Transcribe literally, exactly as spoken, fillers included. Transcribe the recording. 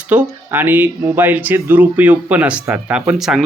असतो आणि मोबाईलचे दुरुपयोग पण असतात. आपण चांगला.